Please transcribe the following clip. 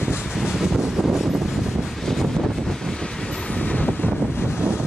(no speech)